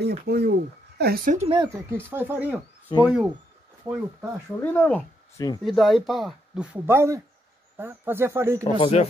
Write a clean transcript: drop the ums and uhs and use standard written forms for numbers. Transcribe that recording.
Põe o... É, recentemente, aqui se faz farinha. Sim. Põe o tacho ali, né, irmão? Sim. E daí do fubá, né? Pra fazer a farinha que Pra fazer a